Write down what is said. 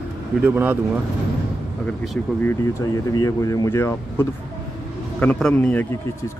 Video बना दूंगा। अगर किसी को वीडियो चाहिए तो ये मुझे आप खुद कन्फर्म नहीं है कि किस चीज़।